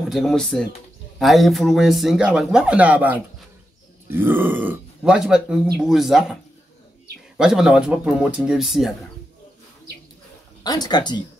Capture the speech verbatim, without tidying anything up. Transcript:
Oteekemu sente ainfluencinga abantu, kuba bano abantu lwaki mbuuza, lwaki bano abantu bapromotinga ebisiyaga? Anti kati.